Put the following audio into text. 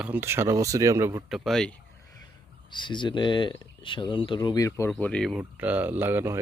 এখন তো সারা বছরই আমরা ভুট্টা পাই। সিজনে সাধারণত রবির পরপরই ভুট্টা লাগানো হয়।